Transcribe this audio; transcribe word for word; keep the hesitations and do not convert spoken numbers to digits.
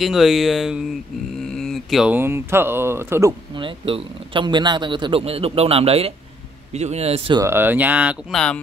Cái người kiểu thợ thợ đụng đấy, kiểu trong miền Nam ta có thợ đụng đấy, đụng đâu làm đấy đấy. Ví dụ như là sửa ở nhà cũng làm.